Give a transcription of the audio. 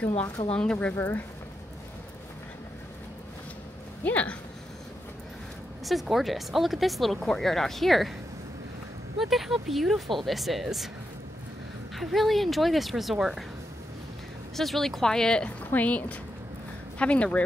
Can walk along the river. Yeah. This is gorgeous. Oh, look at this little courtyard out here. Look at how beautiful this is. I really enjoy this resort. This is really quiet, quaint. Having the river.